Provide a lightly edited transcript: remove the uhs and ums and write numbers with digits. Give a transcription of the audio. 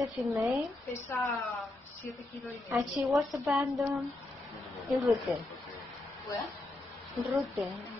Female. Pesa 7 kilos y medio. And she was abandoned in Rute. Where? Rute.